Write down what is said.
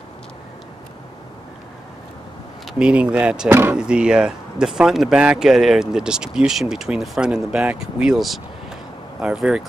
Meaning that the front and the back, the distribution between the front and the back wheels are very